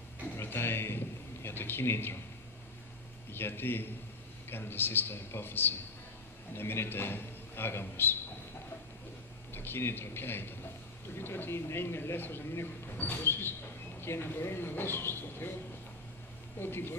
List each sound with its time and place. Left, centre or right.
0.4 s a sound: left
3.3 s a man's voice: left
9.5 s a man's voice: left
16.5 s a man's voice: left